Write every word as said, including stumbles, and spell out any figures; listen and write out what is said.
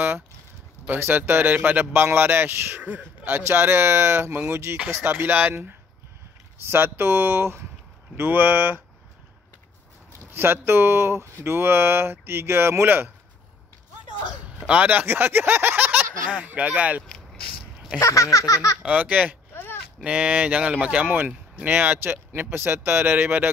Peserta daripada Bangladesh. Acara menguji kestabilan. Satu, dua, satu, dua, tiga, mula. Ada gagal. Gagal. Eh, mana tekan? Okey. Ni jangan maki amun. Ni aca, ni peserta daripada